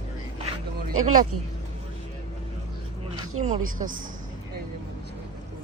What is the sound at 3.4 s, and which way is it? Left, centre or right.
Speech, right.